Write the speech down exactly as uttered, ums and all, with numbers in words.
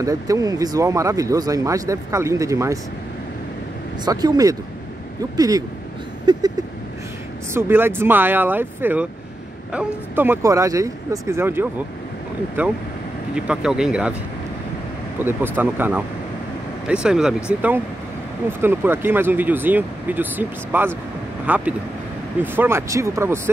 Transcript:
Deve ter um visual maravilhoso, a imagem deve ficar linda demais. Só que o medo e o perigo. Subir lá e desmaiar lá e ferrou. Eu tomo coragem aí, se Deus quiser um dia eu vou. Ou então, pedir para que alguém grave, poder postar no canal. É isso aí, meus amigos. Então, vamos ficando por aqui, mais um videozinho. Vídeo simples, básico, rápido, informativo para você.